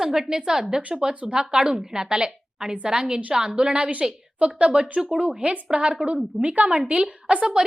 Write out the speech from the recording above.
संघटनेचं अध्यक्षपद सुद्धा काढून घेण्यात आलंय आणि जरांगेंच्या आंदोलनाविषयी फक्त बच्चू कडू हेच प्रहारकडून भूमिका मांडतील असं.